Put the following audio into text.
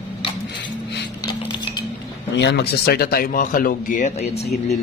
Ayan, magsa-start na tayo mga kalugit. Ayan sa Hinlil.